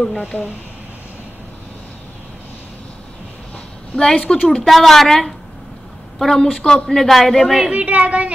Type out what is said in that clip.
उड़ना था। गाइस कुछ उड़ता हुआ आ रहा है, पर हम उसको अपने दायरे में। ड्रैगन।